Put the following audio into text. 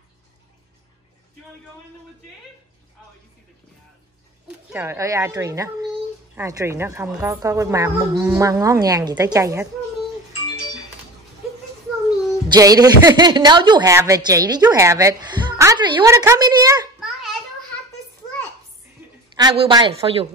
Do you want to go in with Jade? Oh, you see the cat. Trời ơi, Adri nó không có mà ngó ngàng gì tới Jade hết. Jade, no, you have it, Jade, you have it. Audrey, you want to come in here? Mommy, I don't have the slips. I will buy it for you.